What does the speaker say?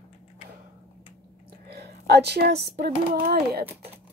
А час пробивает.